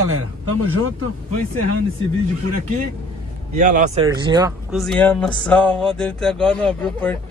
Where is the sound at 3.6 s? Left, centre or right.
Right.